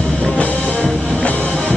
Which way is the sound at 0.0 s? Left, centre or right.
Left.